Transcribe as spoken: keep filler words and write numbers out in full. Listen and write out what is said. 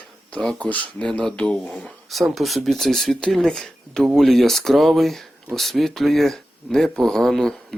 Також ненадовго. Сам по собі цей світильник доволі яскравий, освітлює непогано.